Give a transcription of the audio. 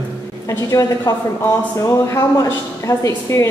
And you joined the club from Arsenal. How much has the experience